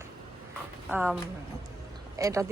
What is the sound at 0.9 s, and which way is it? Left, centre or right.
Speech, centre.